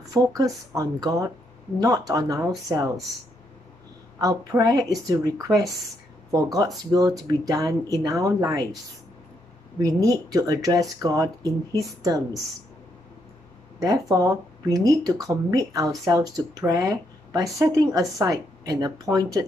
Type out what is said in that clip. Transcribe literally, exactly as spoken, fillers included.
Focus on God, not on ourselves. Our prayer is to request for God's will to be done in our lives. We need to address God in His terms. Therefore, we need to commit ourselves to prayer by setting aside an appointed